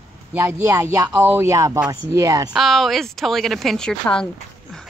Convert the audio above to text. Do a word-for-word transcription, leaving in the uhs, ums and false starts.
Yeah, yeah, yeah. Oh, yeah, boss. Yes. Oh, it's totally gonna pinch your tongue.